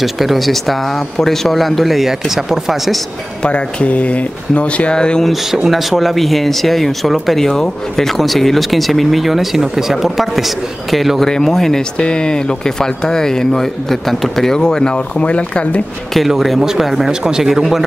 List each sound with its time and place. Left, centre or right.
0.0 s speech: centre
3.4 s speech: left
5.2 s speech: centre
12.0 s speech: centre
15.2 s speech: left
16.3 s speech: centre